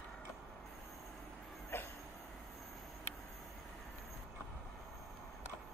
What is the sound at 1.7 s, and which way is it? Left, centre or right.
Train, left.